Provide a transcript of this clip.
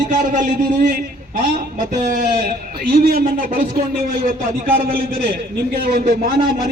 ಅಧಿಕಾರದಲ್ಲಿದ್ದೀರಿ, ಮತ್ತೆ EVM ಅನ್ನು ಬಳಸ್ಕೊಂಡು ನೀವು ಇವತ್ತು ಅಧಿಕಾರದಲ್ಲಿದ್ದೀರಿ. ನಿಮ್ಗೆ ಒಂದು ಮಾನ.